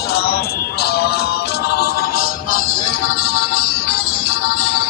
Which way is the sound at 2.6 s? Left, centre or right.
Left.